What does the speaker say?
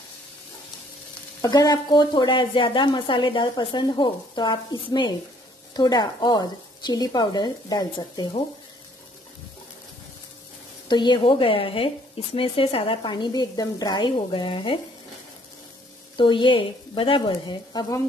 अगर आपको थोड़ा ज़्यादा मसालेदार पसंद हो तो आप इसमें थोड़ा और चिली पाउडर डाल सकते हो। तो ये हो गया है, इसमें से सारा पानी भी एकदम ड्राई हो गया है, तो ये बराबर है। अब हम